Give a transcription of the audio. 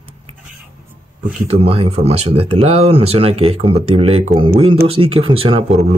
Un poquito más de información de este lado. Menciona que es compatible con Windows y que funciona por